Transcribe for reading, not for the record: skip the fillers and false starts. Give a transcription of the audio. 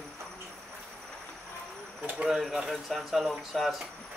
Kupwure en kak en sansalong sasi.